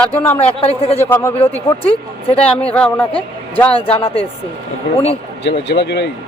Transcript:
তার জন্য আমরা 1 তারিখ থেকে যে কর্মবিরতি করছি সেটাই আমি ওনাকে জানাতে এসেছি। উনি জেলা জুড়েই।